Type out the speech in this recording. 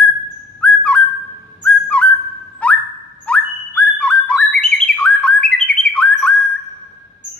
(no speech)